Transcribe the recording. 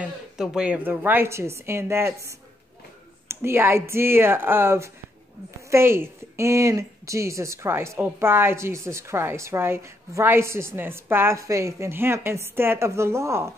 The way of the righteous. And that's the idea of faith in Jesus Christ or by Jesus Christ, right? Righteousness by faith in him instead of the law.